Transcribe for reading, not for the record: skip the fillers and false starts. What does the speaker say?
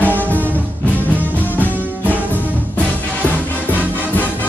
(no speech)